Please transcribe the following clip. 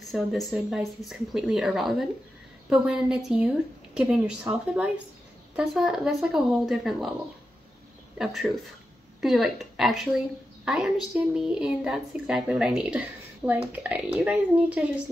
So this advice is completely irrelevant. But when it's you giving yourself advice, that's like a whole different level of truth. Because you're like, actually, I understand me and that's exactly what I need. Like, you guys need to just